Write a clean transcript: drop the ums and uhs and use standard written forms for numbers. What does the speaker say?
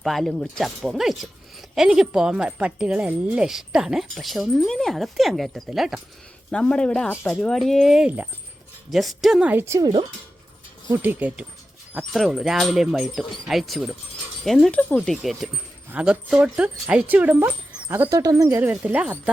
പാലും കുടിച്ച് അപ്പവും കഴിച്ചു. എനിക്ക് പട്ടികളെല്ലാം ഇഷ്ടമാണ്. പക്ഷെ ഒന്നിനെ അകത്ത് ഞാൻ കയറ്റത്തില്ല കേട്ടോ. നമ്മുടെ ഇവിടെ ആ പരിപാടിയേ ഇല്ല. ജസ്റ്റ് ഒന്ന് അഴിച്ചു വിടും, കൂട്ടിക്കയറ്റും, അത്രേ ഉള്ളൂ. രാവിലെയും വൈകിട്ടും അഴിച്ചു വിടും, എന്നിട്ട് കൂട്ടിക്കയറ്റും. അകത്തോട്ട് അഴിച്ചു വിടുമ്പം അകത്തോട്ടൊന്നും കയറി വരത്തില്ല.